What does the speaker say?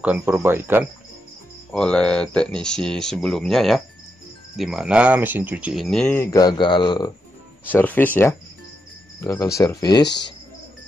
Perbaikan oleh teknisi sebelumnya ya, dimana mesin cuci ini gagal servis ya, gagal servis.